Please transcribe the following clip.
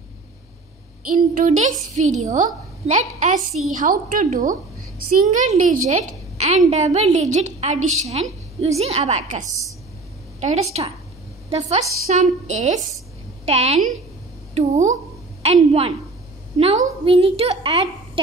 In today's video, let us see how to do single digit and double digit addition using abacus. Let us start. The first sum is 10, 2 and 1. Now we need to add